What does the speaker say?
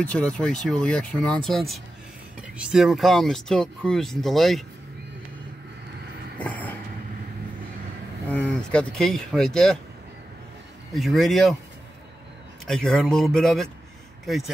So that's why you see all the extra nonsense. Steering column is tilt, cruise, and delay. It's got the key right there. There's your radio. As you heard a little bit of it. Okay, it's